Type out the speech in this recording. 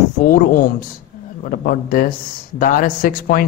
4 ohms. What about this? That is 6.